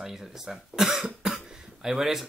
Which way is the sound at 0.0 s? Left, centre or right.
Centre.